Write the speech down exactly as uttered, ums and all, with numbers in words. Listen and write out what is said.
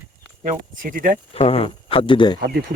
কেউ ছিটি দেয়, হ্যাঁ হ্যাঁ, হাত দিয়ে দেয়। হাত দিয়ে।